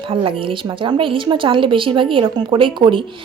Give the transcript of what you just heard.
ভাল লাগে ইলিশ মাছ। আমরা ইলিশ মাছ আনলে বেশিরভাগই এরকম করেই করি।